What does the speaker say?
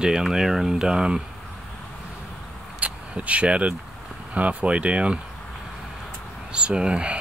Down there, and it shattered halfway down. So.